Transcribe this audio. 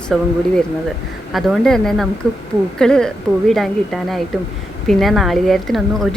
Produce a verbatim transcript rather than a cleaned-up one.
ഉത്സവം കൂടി വരുന്നത്. അതുകൊണ്ട് തന്നെ നമുക്ക് പൂക്കൾ പൂവിടാൻ കിട്ടാനായിട്ടും പിന്നെ നാളികേരത്തിനൊന്നും ഒരു.